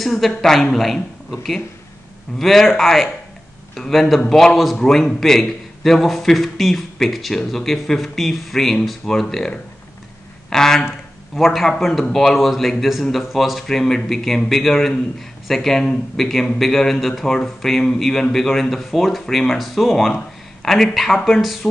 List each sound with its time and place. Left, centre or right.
0.0 s a man's voice: centre
2.3 s a man's voice: centre